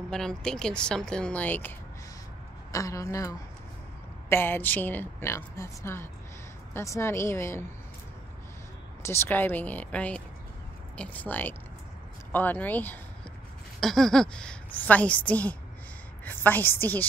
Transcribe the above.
But I'm thinking something like, I don't know, Bad Sheana. No, that's not even describing it, right? It's like ornery, feisty, feisty.